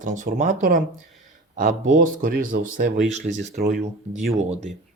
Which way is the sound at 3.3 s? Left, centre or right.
Right.